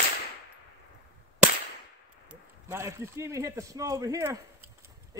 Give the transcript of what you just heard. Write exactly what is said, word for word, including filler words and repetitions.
Now, if you see me hit the snow over here,